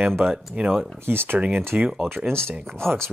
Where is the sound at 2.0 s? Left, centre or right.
Right.